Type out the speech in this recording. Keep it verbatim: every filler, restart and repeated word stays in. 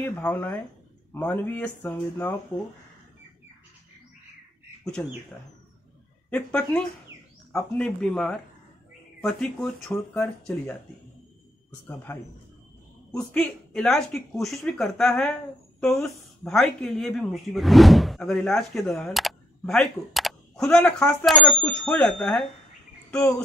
भावनाएं, मानवीय संवेदनाओं को कुचल देता है। एक पत्नी अपने बीमार पति को छोड़कर चली जाती है। उसका भाई उसकी इलाज की कोशिश भी करता है तो उस भाई के लिए भी मुसीबत है। अगर इलाज के दौरान भाई को खुदा न खास्ता अगर कुछ हो जाता है तो।